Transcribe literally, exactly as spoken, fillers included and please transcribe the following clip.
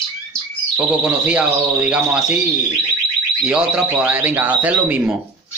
poco conocidas o digamos así, y, y otros, pues venga, a hacer lo mismo.